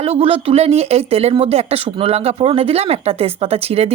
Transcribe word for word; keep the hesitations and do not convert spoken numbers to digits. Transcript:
আলুগুলো তুলে নিয়ে এই তেলের মধ্যে একটা শুকনো লঙ্কা ফোড়নে দিলাম, একটা তেজপাতা ছিঁড়ে।